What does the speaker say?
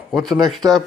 What's the next step?